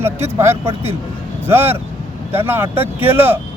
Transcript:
नक्कीच बाहेर पडतील. जर त्यांना अटक केलं.